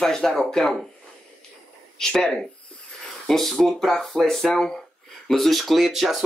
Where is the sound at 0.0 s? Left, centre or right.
Centre.